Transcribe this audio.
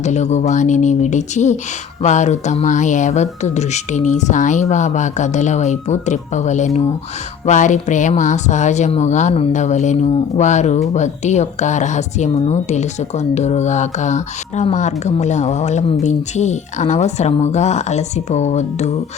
మొదలగు వానిని విడిచి వారు తమ యావత్తు దృష్టిని సాయిబాబా కథల వైపు త్రిప్పవలెను. వారి ప్రేమ సహజముగా నుండవలెను. వారు భక్తి యొక్క రహస్యమును తెలుసుకొందురుగాక. మార్గముల అవలంబించి అనవసరముగా అలసిపోవద్దు.